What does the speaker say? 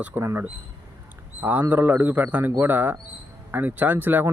ఉన్నాడు. ఆంధ్రలో అడుగు పెడతానికి కూడా ఆయనకి ఛాన్స్ లేకుండా.